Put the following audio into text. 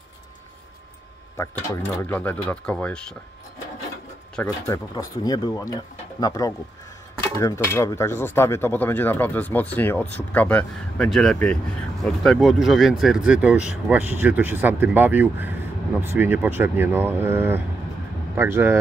Tak to powinno wyglądać dodatkowo jeszcze. Czego tutaj po prostu nie było, nie? Na progu. Gdybym to zrobił, także zostawię to, bo to będzie naprawdę wzmocnienie od słupka B, będzie lepiej. No tutaj było dużo więcej rdzy, to już właściciel to się sam tym bawił. No w sumie niepotrzebnie, no. Także.